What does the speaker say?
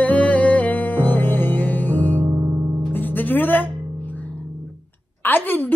Did you hear that? I didn't do